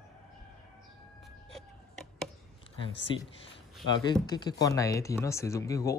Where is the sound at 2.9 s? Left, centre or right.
Left.